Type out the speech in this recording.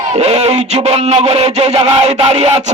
এই জীবননগরে যে জায়গায় দাঁড়িয়ে আছে।